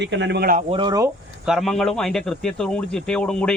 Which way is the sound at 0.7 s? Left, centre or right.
Centre.